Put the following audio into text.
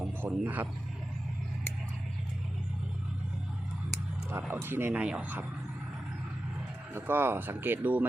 ของผลนะครับ ตัดเอาที่ในออกครับ แล้วก็สังเกตดู